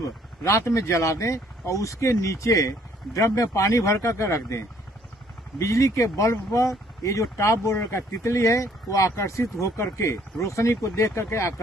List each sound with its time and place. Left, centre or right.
0.4 s speech: left